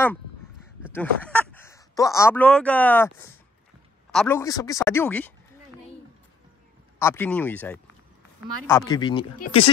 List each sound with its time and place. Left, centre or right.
0.9 s speech: centre
7.0 s speech: centre